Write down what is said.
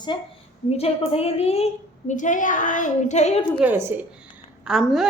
মিঠাই কোথায় গেলি? মিঠাই আয়, মিঠাইও ঢুকে গেছে। আমিও।